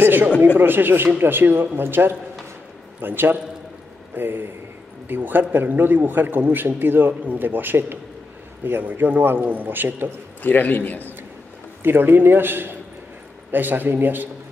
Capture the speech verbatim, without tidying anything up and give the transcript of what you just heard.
Eso, mi proceso siempre ha sido manchar, manchar, eh, dibujar, pero no dibujar con un sentido de boceto. Digamos, yo no hago un boceto. Tiras líneas. Tiro líneas, esas líneas.